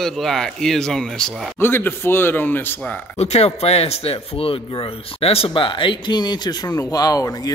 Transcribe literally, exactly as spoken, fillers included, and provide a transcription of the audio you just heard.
Light is on this light. Look at the flood on this light. Look how fast that flood grows. That's about eighteen inches from the wall, and it gets